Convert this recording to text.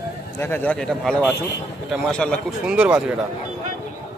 দেখা যাক, এটা ভালো বাছুর, এটা মাশাআল্লাহ খুব সুন্দর বাছুর এটা।